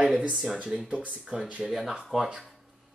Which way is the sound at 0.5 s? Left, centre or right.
Right.